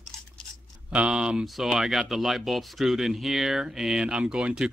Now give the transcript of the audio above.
So I got the light bulb screwed in here, and I'm going to